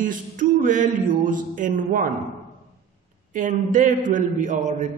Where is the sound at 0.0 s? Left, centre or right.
Right.